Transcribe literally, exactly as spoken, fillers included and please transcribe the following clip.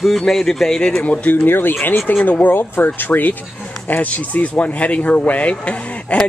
Food motivated and will do nearly anything in the world for a treat as she sees one heading her way. And